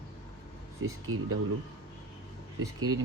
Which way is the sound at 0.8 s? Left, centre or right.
Right.